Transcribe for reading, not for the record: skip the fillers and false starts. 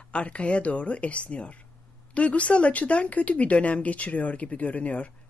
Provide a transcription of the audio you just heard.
Arkaya doğru esniyor. Duygusal açıdan kötü bir dönem geçiriyor gibi görünüyor.